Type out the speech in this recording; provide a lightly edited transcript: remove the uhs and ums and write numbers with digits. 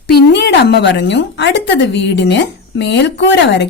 പിന്നീട് അമ്മ പറഞ്ഞു, അടുത്തത് വീടിന് മേൽക്കൂര.